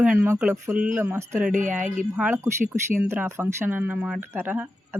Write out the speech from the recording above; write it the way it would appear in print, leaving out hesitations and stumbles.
ಹೆಣ್ಮಕ್ಳು ಫುಲ್ ಮಸ್ತ್ ರೆಡಿ ಆಗಿ ಬಹಳ ಖುಷಿ ಖುಷಿಯಿಂದ ಆ ಫಂಕ್ಷನ್ ಅನ್ನ ಮಾಡ್ತಾರ.